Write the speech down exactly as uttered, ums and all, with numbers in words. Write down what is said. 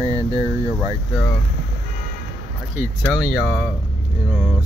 Grand area right there. I keep telling y'all, you know what I'm